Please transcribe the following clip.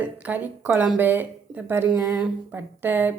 கறி குழம்பு. இதை பாருங்கள், பட்டை.